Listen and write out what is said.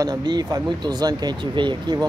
Panambi, faz muitos anos que a gente veio aqui.